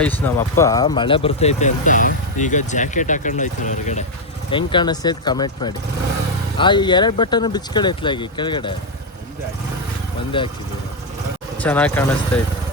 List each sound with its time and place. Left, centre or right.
0.0 s speech: centre
10.4 s speech: centre
11.5 s speech: centre